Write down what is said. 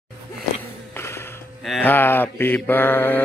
Happy birthday.